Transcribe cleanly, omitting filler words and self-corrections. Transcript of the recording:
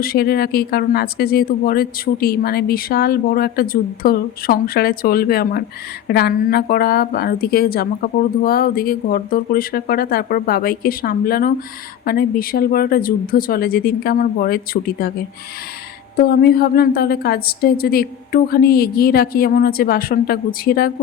সেরে রাখি, কারণ আজকে যেহেতু বরের ছুটি, মানে বিশাল বড় একটা যুদ্ধ সংসারে চলবে আমার। রান্না করা, আর ওদিকে জামা কাপড় ধোয়া, ওদিকে ঘরদোর পরিষ্কার করা, তারপর বাবাইকে সামলানো, মানে বিশাল বড় একটা যুদ্ধ চলে যেদিনকে আমার বরের ছুটি থাকে। তো আমি ভাবলাম তাহলে কাজটা যদি একটুখানি এগিয়ে রাখি, যেমন হচ্ছে বাসনটা গুছিয়ে রাখবো।